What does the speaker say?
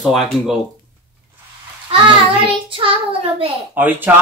So I can go. Ah, I already chopped a little bit. Already chopped?